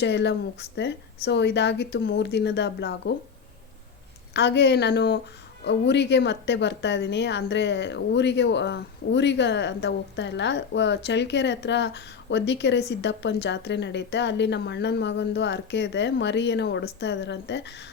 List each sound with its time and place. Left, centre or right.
0.0 s a woman's voice: left
4.4 s a woman's voice: left